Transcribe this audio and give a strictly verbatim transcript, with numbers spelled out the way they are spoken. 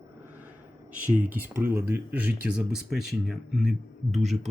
Ще якісь прилади життєзабезпечення не дуже.